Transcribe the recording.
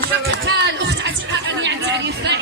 الحقيقة الأخت عتيقة غنية عن التعريف.